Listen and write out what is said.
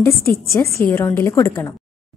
Stitch sleeve റൗണ്ടിൽ കൊടുക്കണം.